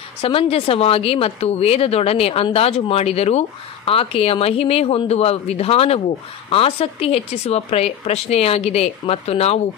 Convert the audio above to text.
ಸಮಂಜಸವಾಗಿ ಮತ್ತು ವೇದದೊಡನೆ ಅಂದಾಜು ಮಾಡಿದರೂ ಆಕೆಯ ಮಹಿಮೆ ಹೊಂದುವ ವಿಧಾನವು ಆಸಕ್ತಿ ಹೆಚ್ಚಿಸುವ ಪ್ರಶ್ನೆಯಾಗಿದೆ ಮತ್ತು ನಾವು.